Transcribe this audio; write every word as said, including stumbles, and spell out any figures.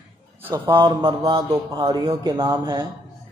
सफ़ा और मरवा दो पहाड़ियों के नाम हैं।